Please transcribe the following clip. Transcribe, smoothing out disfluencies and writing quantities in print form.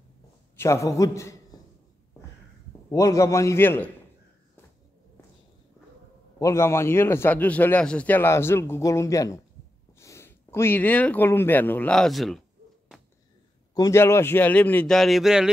Ce a făcut Olga Manivelă. Olga Manivelă s-a dus să stea la azil cu Columbeanu. Cu Irene Columbeanu, la azil. Cum de-a luat și ea lemne, dar vrea.